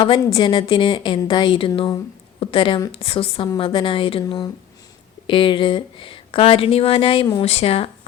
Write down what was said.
അവൻ ജനത്തിന് എന്തായിരുന്നു? ഉത്തരം: സുസമ്മതനായിരുന്നു. 7. കാരുണ്യവാനായ മോശ.